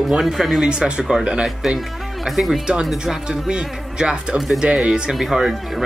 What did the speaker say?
One Premier League special card, and I think we've done the draft of the week, draft of the day. It's going to be hard.